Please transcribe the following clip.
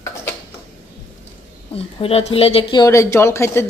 ভৈরা থিলে যে কি ওরে জল খাইতে।